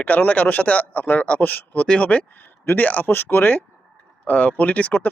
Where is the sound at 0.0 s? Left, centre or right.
Left.